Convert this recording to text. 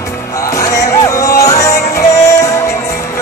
I know I can't.